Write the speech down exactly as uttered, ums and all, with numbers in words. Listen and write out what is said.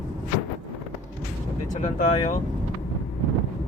So, dito lang tayo.